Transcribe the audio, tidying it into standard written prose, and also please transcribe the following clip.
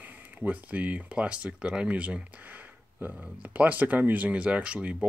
with the plastic that I'm using. The plastic I'm using is actually